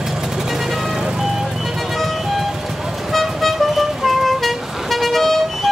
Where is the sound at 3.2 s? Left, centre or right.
Centre.